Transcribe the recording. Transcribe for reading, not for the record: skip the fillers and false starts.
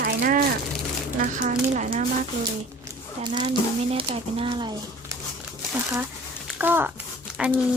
ลายหน้า นะคะ มีหลายหน้ามากเลย แต่หน้านี้ไม่แน่ใจเป็นหน้าอะไร นะคะ ก็อันนี้